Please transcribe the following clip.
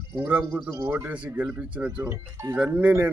ఉంగరం గుర్తుకు ఓటేసి గెలిపించినచో ఇవన్నీ నేను.